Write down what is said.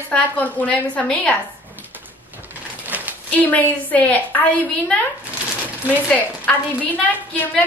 Estaba con una de mis amigas y me dice, adivina, me dice, adivina quién me